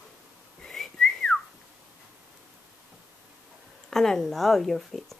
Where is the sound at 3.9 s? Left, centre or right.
Centre.